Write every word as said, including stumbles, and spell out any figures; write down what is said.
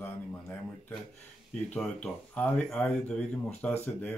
Zanima, nemojte, i to je to. Ali ajde da vidimo šta se dešava.